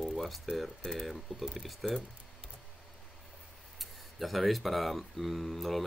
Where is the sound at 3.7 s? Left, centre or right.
Centre.